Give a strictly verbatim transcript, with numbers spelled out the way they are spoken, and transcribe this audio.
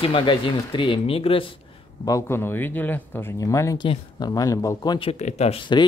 Магазин три Migros. Балкон увидели, тоже не маленький, нормальный балкончик, этаж средний.